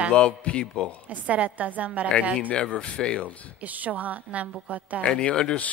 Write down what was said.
Loved people. És szerette az And he embereket, never failed. És soha nem bukott el. And he understood.